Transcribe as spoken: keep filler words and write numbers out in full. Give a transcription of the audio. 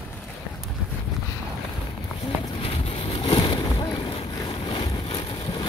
Нет.